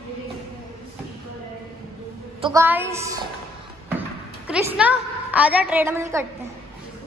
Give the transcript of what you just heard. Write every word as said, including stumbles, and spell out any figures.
तो गाइस कृष्णा आजा ट्रेडमिल करते हैं।